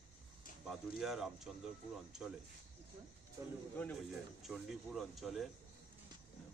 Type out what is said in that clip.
বাদুড়িয়া রামচন্দ্রপুর অঞ্চলে, এই যে চণ্ডীপুর অঞ্চলে।